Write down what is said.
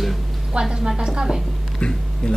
¿Cuántas marcas caben? En la